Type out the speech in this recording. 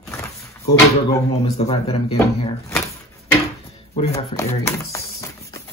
Go big or go home is the vibe that I'm getting here. What do you have for Aries?